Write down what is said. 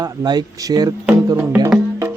Like share पण करून घ्या.